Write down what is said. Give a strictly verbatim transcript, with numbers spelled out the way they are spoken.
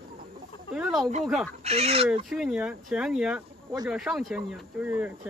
都是老顾客，都是去年、前年或者上前年，就是前。